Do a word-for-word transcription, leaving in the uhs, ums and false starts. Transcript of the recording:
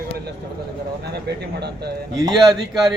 ಸ್ಥಳದಲ್ಲಿದ್ದಾರೆ, ಅವ್ರನ್ನೆಲ್ಲ ಭೇಟಿ ಮಾಡಂತ. ಹಿರಿಯ ಅಧಿಕಾರಿ.